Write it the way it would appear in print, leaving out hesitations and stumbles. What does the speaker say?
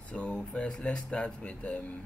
So first, let's start with